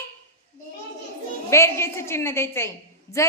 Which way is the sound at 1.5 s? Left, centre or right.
Centre.